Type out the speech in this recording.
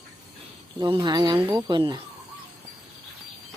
ดมหาหยังบุเพิ่นน่ะ